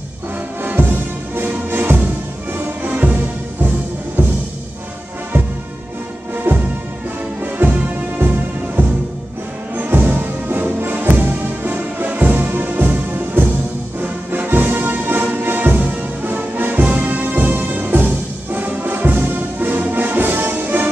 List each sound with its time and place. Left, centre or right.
0.6 s music: right
2.9 s music: right
4.2 s music: right
7.6 s music: right
8.8 s music: right